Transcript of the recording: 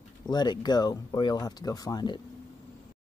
Let it go, or you'll have to go find it.